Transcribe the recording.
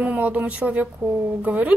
Молодому человеку говорю.